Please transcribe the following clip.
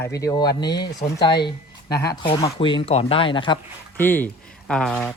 วิดีโออันนี้สนใจนะฮะโทรมาคุยกันก่อนได้นะครับ ที่